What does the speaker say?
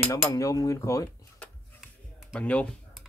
Nó bằng nhôm nguyên khối, bằng nhôm.